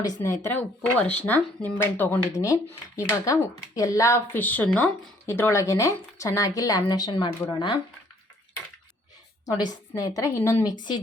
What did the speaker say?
ನೋಡಿ ಸ್ನೇಹಿತರೆ, ಉಪ್ಪು, ಅರಿಶಿನ, ನಿಂಬೆಹಣ್ಣು ತೊಗೊಂಡಿದ್ದೀನಿ. ಇವಾಗ ಎಲ್ಲ ಫಿಶನ್ನು ಇದರೊಳಗೇ ಚೆನ್ನಾಗಿ ಲ್ಯಾಮಿನೇಷನ್ ಮಾಡಿಬಿಡೋಣ. ನೋಡಿ ಸ್ನೇಹಿತರೆ, ಇನ್ನೊಂದು ಮಿಕ್ಸಿ.